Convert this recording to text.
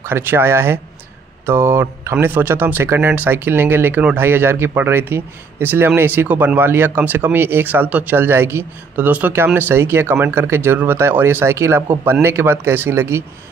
खर्चा आया है। तो हमने सोचा था हम second hand cycle लेंगे, लेकिन वो 2500 की पड़ रही थी, इसलिए हमने इसी को बनवा लिया। कम से कम ये एक साल तो चल जाएगी। तो दोस्तों क्या हमने सही किया, कमेंट करके ज़रूर बताएं। और ये साइकिल आपको बनने के बाद कैसी लगी।